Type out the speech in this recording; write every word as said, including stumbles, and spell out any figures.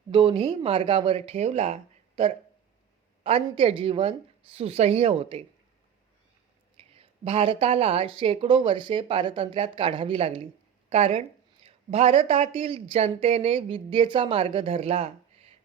दोन्ही मार्गावर ठेवला तर अंत्यजीवन सुसह्य होते. भारताला शेकडो वर्षे पारतंत्र्यात काढावी लागली, कारण भारतातील जनतेने विद्येचा मार्ग धरला.